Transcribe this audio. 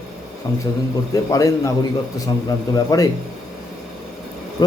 সংশোধন করতে পারেন নাগরিকত্ব সংক্রান্ত ব্যাপারে।